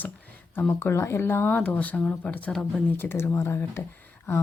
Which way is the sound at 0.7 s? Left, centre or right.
Left.